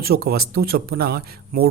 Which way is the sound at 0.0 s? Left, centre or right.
Right.